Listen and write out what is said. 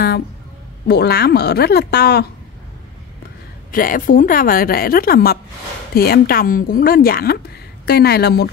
Bộ lá mở rất là to, rễ phún ra và rễ rất là mập. Thì em trồng cũng đơn giản lắm. Cây này là một